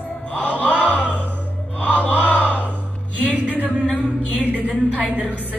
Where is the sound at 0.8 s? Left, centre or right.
Left.